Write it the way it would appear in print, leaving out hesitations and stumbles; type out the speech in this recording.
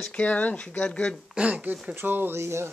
Karen. She got good control of the